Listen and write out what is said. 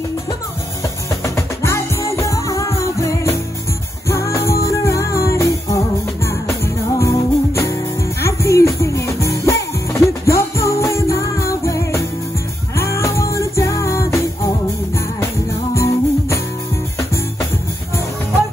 Come on. Life is a highway. I wanna ride it all night long. I see you singing. Hey, if you're going my way, I wanna drive it all night long.